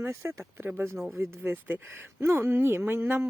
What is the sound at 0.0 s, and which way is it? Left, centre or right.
Speech, right.